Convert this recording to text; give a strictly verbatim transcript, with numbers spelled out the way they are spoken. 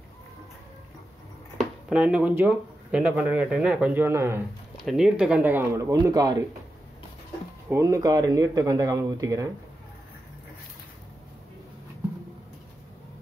இப்போ நான் இன்னும் கொஞ்சம் என்ன பண்ணுறேன்னு கேட்டீங்கன்னா, கொஞ்சோன்னு இந்த நீர்த்த கந்தக அமிலம் ஒன்றுக்கு ஆறு ஒன்றுக்கு ஆறு நீர்த்த கந்தக அமிலம் ஊற்றிக்கிறேன்.